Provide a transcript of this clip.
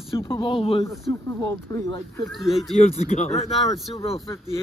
Super Bowl was Super Bowl 3 like 58 years ago. Right now it's Super Bowl 58.